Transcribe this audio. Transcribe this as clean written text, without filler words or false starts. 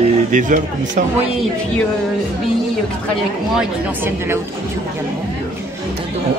Des œuvres comme ça. Oui, et puis Billy qui travaille avec moi est une ancienne de la haute couture également. Donc,